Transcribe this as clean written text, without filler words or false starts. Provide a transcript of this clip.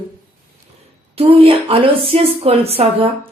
தூய Aloysius Gonzaga.